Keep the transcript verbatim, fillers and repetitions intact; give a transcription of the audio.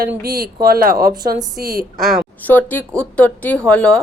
B কলা, option C আম। সঠিক উত্তরটি হল।